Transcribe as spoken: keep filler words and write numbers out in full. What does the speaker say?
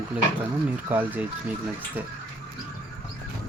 ఇస్తాను, మీరు కాల్ చేయొచ్చు మీకు నచ్చితే.